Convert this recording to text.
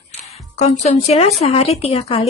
Konsumsilah sehari 3 kali.